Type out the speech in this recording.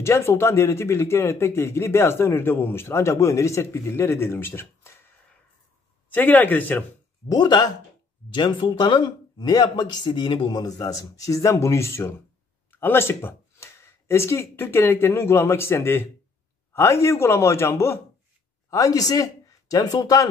Cem Sultan devleti birlikte yönetmekle ilgili Beyazıt'a öneride bulunmuştur. Ancak bu öneri sert bir dille reddedilmiştir. Sevgili arkadaşlarım, burada Cem Sultan'ın ne yapmak istediğini bulmanız lazım. Sizden bunu istiyorum. Anlaştık mı? Eski Türk geleneklerinin uygulanmak istendiği. Hangi uygulama hocam bu? Hangisi? Cem Sultan.